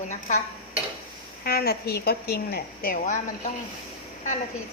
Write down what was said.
นะคะ5 นาทีก็จริงแหละ แต่ว่ามันต้อง5 นาที